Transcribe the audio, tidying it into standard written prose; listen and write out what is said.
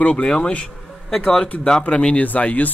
Problemas. É claro que dá para amenizar isso.